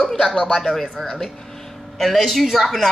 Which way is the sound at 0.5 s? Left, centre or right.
Centre.